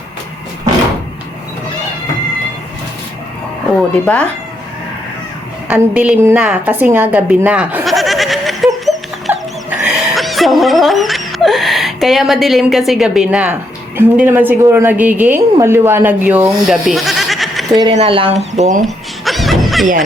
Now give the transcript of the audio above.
Oh, di ba? Ang dilim na kasi nga gabi na. So, kaya madilim kasi gabi na. Hindi naman siguro nagiging maliwanag yung gabi. Pwede na lang kung yan.